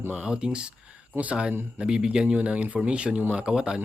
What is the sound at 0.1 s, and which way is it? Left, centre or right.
Speech, centre.